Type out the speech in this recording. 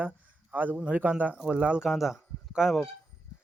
आज उन्हाळी कांदा व लाल कांदा काय भाव?